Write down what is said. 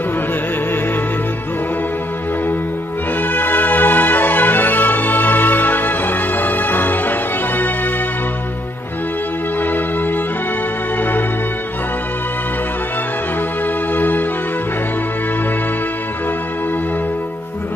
Dor.